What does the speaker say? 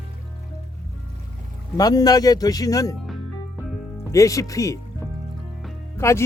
맛나게 드시는 레시피까지.